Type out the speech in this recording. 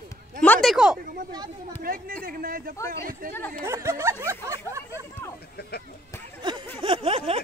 मत देखो। बैक नहीं देखना है जब तक।